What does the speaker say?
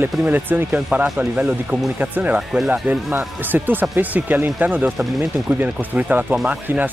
Le prime lezioni che ho imparato a livello di comunicazione era quella del: ma se tu sapessi che all'interno dello stabilimento in cui viene costruita la tua macchina